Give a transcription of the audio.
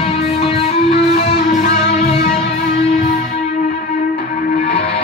(no speech)